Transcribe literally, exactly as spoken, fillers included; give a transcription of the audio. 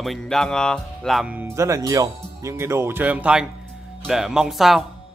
Mình đang làm rất là nhiều những cái đồ chơi âm thanh để mong sao.